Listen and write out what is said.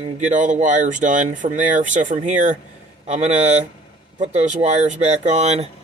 Get all the wires done from there. So from here, I'm going to put those wires back on.